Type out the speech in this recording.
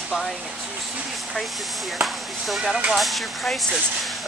Buying it. So you see these prices here. You still got to watch your prices.